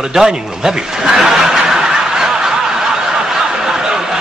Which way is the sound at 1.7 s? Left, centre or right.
Right.